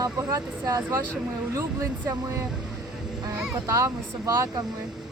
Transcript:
Погратися з вашими улюбленцями, котами, собаками.